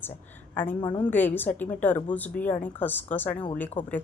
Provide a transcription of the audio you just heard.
आहे. आणि म्हणून ग्रेव्हीसाठी मी टरबूज बी आणि खसखस आणि ओले खोबरे.